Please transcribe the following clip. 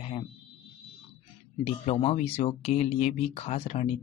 हैं। डिप्लोमा विषयों के लिए भी खास रणनीति।